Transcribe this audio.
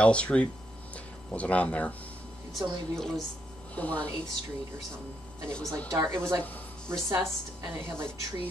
Street wasn't on there. So maybe it was the one on 8th Street or something, and it was like dark, it was like recessed, and it had like tree.